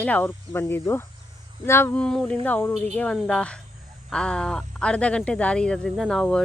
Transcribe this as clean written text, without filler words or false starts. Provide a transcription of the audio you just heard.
ಅವ್ರು ಬಂದಿದ್ದು. ನಮ್ಮೂರಿಂದ ಅವ್ರ ಊರಿಗೆ ಒಂದು ಅರ್ಧ ಗಂಟೆ ದಾರಿ ಇರೋದ್ರಿಂದ ನಾವು.